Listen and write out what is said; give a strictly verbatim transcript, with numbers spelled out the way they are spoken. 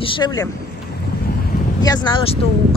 Дешевле. Я знала, что у